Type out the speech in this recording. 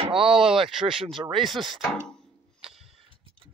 All electricians are racist.